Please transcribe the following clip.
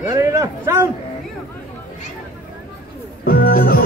Sound.